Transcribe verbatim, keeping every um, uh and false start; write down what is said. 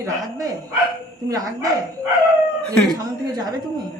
রাখবে? তুমি রাখবে? সামনে থেকে যাবে তুমি?